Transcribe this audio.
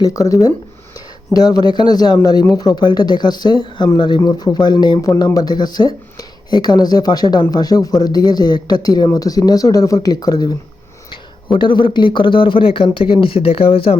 Click করে দিবেন। দেওয়ার পর এখানে যে আপনার ইমো প্রোফাইলটা দেখাচ্ছে, আপনার ইমোর profile name, phone number দেখাচ্ছে, এখানে যে পাশে ডান পাশে উপরের দিকে যে একটা তীরের মতো চিহ্ন আছে ওটার উপর ক্লিক করে দিবেন। ওটার উপর ক্লিক করে দেওয়ার পরে এখান থেকে নিচে দেখা হয়েছে।